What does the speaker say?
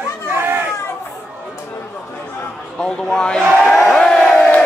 Boldewijn.